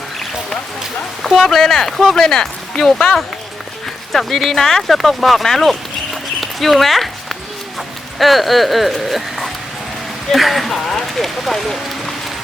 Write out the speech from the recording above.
ควบเลยน่ะ ควบเลยน่ะ อยู่เปล่า จับดีๆนะ จะตกบอกนะลูก อยู่ไหม เออเออเออเออ เจ๊เอาขาเสียบเข้าไปลูก